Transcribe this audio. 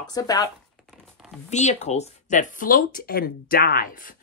Talks about vehicles that float and dive.